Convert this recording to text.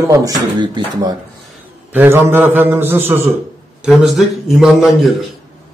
Duymamıştır büyük bir ihtimal. Peygamber Efendimizin sözü. Temizlik imandan gelir.